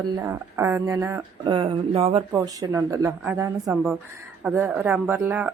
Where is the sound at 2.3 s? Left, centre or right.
Centre.